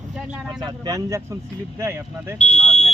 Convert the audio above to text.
আচ্ছা, transaction slip দেয় আপনাদের?